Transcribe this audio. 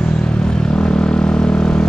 (no speech)